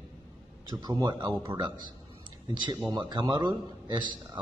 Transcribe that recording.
To promote our products. Encik Muhammad Kamarul as